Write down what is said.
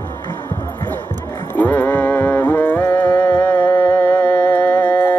(no speech)